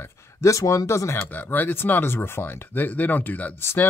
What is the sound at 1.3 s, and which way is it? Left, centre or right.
Speech, left.